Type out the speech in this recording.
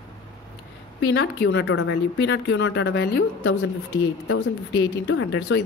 P naught Q நாட்டோட value, B not Q நாட்டோட value 1058, 1058 into 100. So.